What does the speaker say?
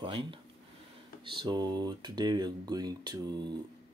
Fine. So today we are going to